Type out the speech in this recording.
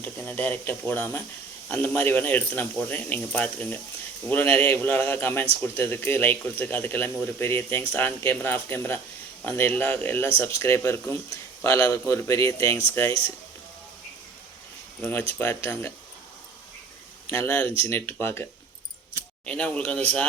இருக்கேன். நான் டேரெக்டாக போடாமல் அந்த மாதிரி வேணால் எடுத்து நான் போடுறேன், நீங்கள் பார்த்துக்கோங்க. இவ்வளோ நிறைய இவ்வளோ அழகாக கமெண்ட்ஸ் கொடுத்ததுக்கு, லைக் கொடுத்ததுக்கு, அதுக்கு எல்லாமே ஒரு பெரிய thanks. On camera off camera அந்த எல்லா சப்ஸ்கிரைபருக்கும் ஃபாலோவருக்கும் ஒரு பெரிய thanks guys. இவங்க வச்சு பார்த்தாங்க, நல்லா இருந்துச்சு நெட்டு பார்க்க. ஏன்னா உங்களுக்கு அந்த.